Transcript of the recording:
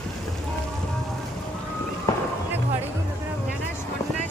ঘরে গিয়ে লোকেরা যারা সন্ন্যাস।